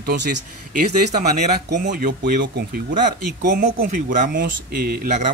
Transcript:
Entonces es de esta manera como yo puedo configurar. Y cómo configuramos la grabación.